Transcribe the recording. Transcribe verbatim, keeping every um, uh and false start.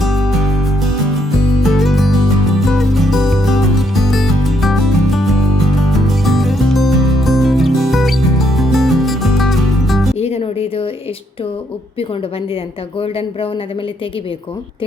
ಈಗ ನೋಡಿ, ಇದು ಎಷ್ಟು ಉಬ್ಬಿಕೊಂಡು ಬಂದಿದೆ ಅಂತ. ಗೋಲ್ಡನ್ ಬ್ರೌನ್ ಆದ ಮೇಲೆ ತೆಗಿಬೇಕು.